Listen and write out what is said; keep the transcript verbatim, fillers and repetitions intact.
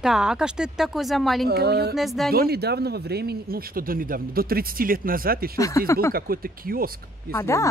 Так, а что это такое за маленькое уютное здание? До недавнего времени, ну что до недавнего, до тридцати лет назад еще здесь был какой-то киоск. А, да?